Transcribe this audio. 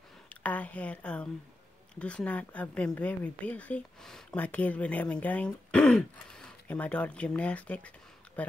I had just not, I've been very busy. My kids been having games and my daughter gymnastics. But